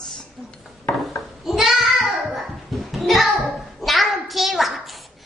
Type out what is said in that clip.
No! No! Not a T-Rex.